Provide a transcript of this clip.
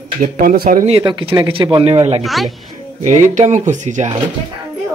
ଯେପର୍ଯ୍ୟନ୍ତ ସରିନି ଏ ତ କିଛି ନା କିଛି ବନେଇବାରେ ଲାଗିଥିଲେ। ଏଇଟା ମୁଁ ଖୁସି, ଯାହା ହଉ।